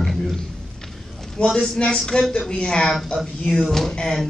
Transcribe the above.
Community. Well, this next clip that we have of you and